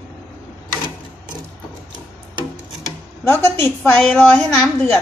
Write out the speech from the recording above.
แล้วก็ติดไฟรอให้น้ำเดือด